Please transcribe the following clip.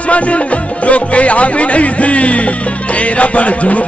من روکیا وی نہیں سی، تیرا بن جو۔